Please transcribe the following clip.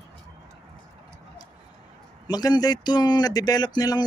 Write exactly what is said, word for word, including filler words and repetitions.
Maganda itong na-develop nilang.